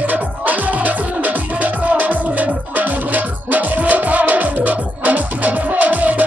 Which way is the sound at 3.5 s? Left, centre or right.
Right.